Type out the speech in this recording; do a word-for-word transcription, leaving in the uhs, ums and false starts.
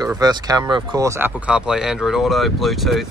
Got reverse camera, of course, Apple CarPlay, Android Auto, Bluetooth.